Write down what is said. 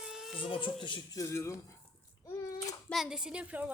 Kızıma çok teşekkür ediyorum. Ben de seni öpüyorum.